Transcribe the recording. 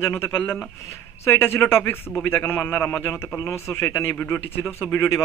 হতে পারলেন না। সো এটা ছিল টপিক্স, ববিতা কেন মান্নার আম্মাজান হতে পারলেন না। সো সেটা নিয়ে ভিডিওটি ছিল। সো ভিডিওটি।